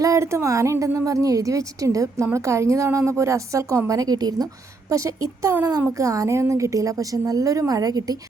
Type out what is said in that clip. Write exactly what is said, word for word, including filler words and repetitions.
എല്ലായിടത്തും ആനയുണ്ടെന്നും പറഞ്ഞ് എഴുതി വെച്ചിട്ടുണ്ട്. നമ്മൾ കഴിഞ്ഞ തവണ വന്നപ്പോൾ ഒരു അസൽ കൊമ്പനെ കിട്ടിയിരുന്നു. പക്ഷേ ഇത്തവണ നമുക്ക് ആനയൊന്നും കിട്ടിയില്ല. പക്ഷെ നല്ലൊരു മഴ കിട്ടി.